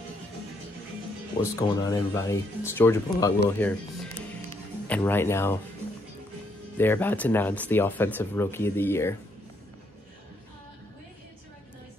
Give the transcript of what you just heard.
What's going on, everybody? It's Georgia Bulldog Will here. And right now, they're about to announce the Offensive Rookie of the Year.